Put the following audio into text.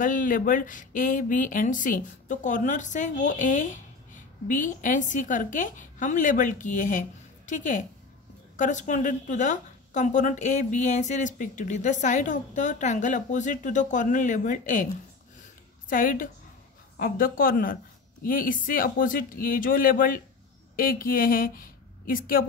Labelled A, B and C. तो corner से वो A, B and सी करके हम लेबल किए हैं, ठीक है। Corresponding to the component A, B and C respectively. The side of the triangle opposite to the corner labeled A. Side of the corner, ये इससे अपोजिट, ये जो लेबल ए किए हैं इसके।